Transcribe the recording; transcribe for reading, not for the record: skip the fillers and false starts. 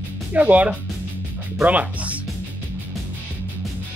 E agora, o Pro Max.